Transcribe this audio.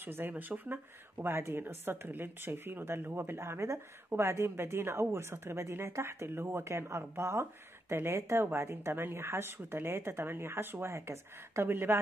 زي ما شفنا، وبعدين السطر اللي انتوا شايفينه ده اللي هو بالأعمدة، وبعدين بدينا أول سطر بديناه تحت اللي هو كان 4 3، وبعدين 8 حشو 3 8 حشو وهكذا. طب اللي بعد.